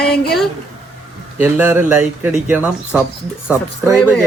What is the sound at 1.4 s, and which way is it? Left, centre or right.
Speech, centre.